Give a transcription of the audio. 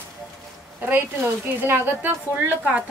Rate നോക്കി, ഇതിനകത്ത് full.